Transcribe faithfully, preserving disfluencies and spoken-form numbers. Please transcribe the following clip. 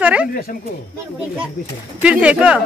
अरे पिर्थेको।